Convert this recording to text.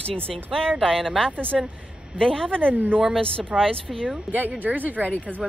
Christine Sinclair, Diana Matheson, they have an enormous surprise for you. Get your jerseys ready, because when